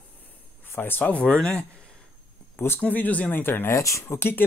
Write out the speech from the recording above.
Faz favor, né? Busca um videozinho na internet. O que que